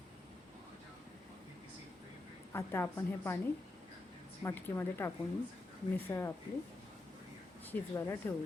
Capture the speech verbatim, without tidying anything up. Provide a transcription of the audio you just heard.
आता आपण हे पाणी मटकीमध्ये टाकून मिसळ आपली शिजवायला ठेवू.